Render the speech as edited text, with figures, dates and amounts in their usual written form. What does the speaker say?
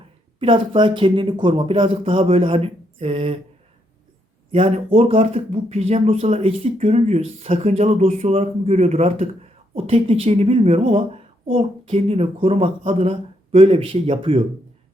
Birazcık daha kendini koruma, birazcık daha böyle hani yani org artık bu PGM dosyalar eksik görünce sakıncalı dosya olarak mı görüyordur artık, o teknik şeyini bilmiyorum ama org kendini korumak adına böyle bir şey yapıyor.